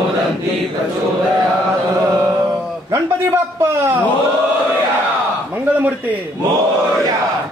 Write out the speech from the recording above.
Ganpati Bappa Mangalmurti.